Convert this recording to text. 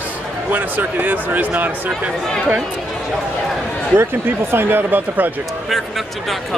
When a circuit is or is not a circuit. Okay. Where can people find out about the project? Bareconductive.com.